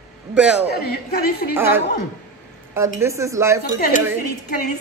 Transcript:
Bell. Kelly should eat that one. And this is Life with Kelly. Kelly.